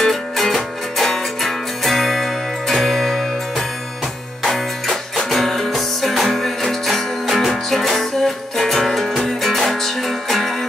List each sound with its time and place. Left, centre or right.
0.0 s music: centre